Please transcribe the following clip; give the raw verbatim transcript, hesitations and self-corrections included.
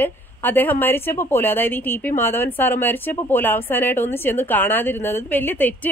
അദ്ദേഹം മരിച്ചപ്പോൾ പോലും, അതായത് ഈ T P Madhavan sir മരിച്ചപ്പോൾ പോലും അവസാനമായിട്ട് ഒന്ന് ചെന്ന് കാണാതിരുന്നത് വലിയ തെറ്റ്.